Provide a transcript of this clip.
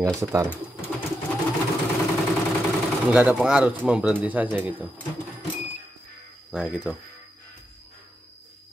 Tinggal setar. Nggak ada pengaruh, cuma berhenti saja gitu. Nah gitu.